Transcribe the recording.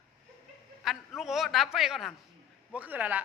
อันลุงโอดับไฟก่อนหั่น บ่คือแล้วล่ะ